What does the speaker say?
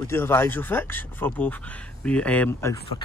We do have ISOFIX for both rear, for